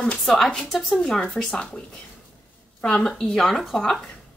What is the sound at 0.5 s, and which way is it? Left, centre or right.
A woman's voice, centre.